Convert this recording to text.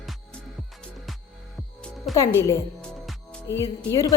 ഇപ്പോൾ കണ്ടില്ലേ, ഈ ഒരു